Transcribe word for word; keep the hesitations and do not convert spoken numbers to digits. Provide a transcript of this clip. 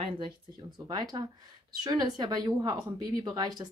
Zweiundsechzig und so weiter. Das Schöne ist ja bei Joha auch im Babybereich, dass